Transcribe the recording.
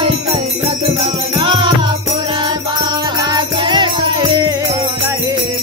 पुर बालक कहे।